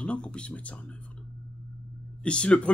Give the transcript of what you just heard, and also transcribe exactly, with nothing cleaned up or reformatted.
Qu'on puisse mettre ça en œuvre. Ici, le